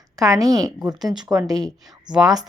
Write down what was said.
కానీ గుర్తుంచుకోండి, వాస్తు.